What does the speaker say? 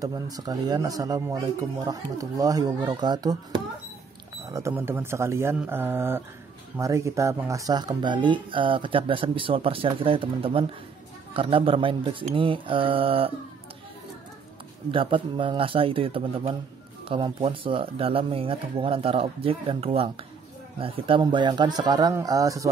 Teman sekalian, assalamualaikum warahmatullahi wabarakatuh. Halo teman-teman sekalian, mari kita mengasah kembali kecerdasan visual parsial kita ya teman-teman. Karena bermain bricks ini dapat mengasah itu ya teman-teman, kemampuan dalam mengingat hubungan antara objek dan ruang. Nah, kita membayangkan sekarang sesuatu.